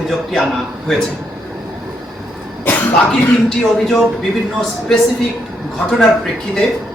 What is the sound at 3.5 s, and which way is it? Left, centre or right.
Speech, centre.